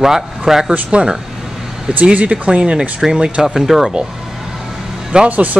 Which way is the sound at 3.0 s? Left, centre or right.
Centre.